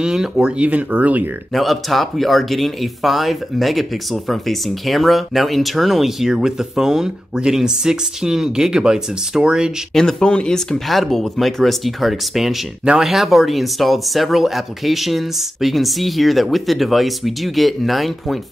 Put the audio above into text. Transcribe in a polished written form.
Or even earlier. Now up top, we are getting a 5 megapixel front-facing camera. Now internally here with the phone, we're getting 16 gigabytes of storage, and the phone is compatible with microSD card expansion. Now I have already installed several applications, but you can see here that with the device, we do get 9.5